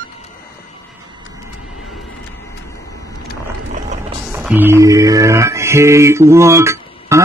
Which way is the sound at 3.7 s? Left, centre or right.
Right.